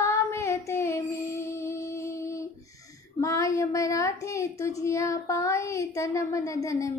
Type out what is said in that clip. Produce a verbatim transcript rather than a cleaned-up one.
मिळते मी. माय मराठी तुझिया पायी तन मन धन.